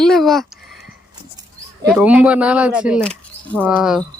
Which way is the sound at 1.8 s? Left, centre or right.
Centre.